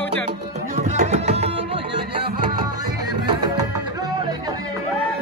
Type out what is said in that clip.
Jan.